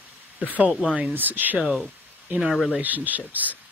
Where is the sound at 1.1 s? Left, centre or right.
Right.